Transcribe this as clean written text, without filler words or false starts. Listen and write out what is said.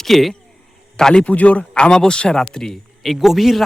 কে কালী পুজোর আমাবস্যা রাত্রি, এই গভীর।